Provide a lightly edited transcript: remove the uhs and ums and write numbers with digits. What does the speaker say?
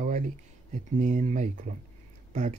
حوالي 2 مايكرون. Packed.